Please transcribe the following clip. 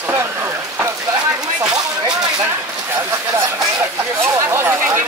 صباح.